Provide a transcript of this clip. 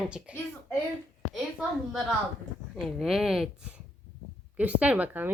Biz en son bunları aldık. Evet. Göster bakalım.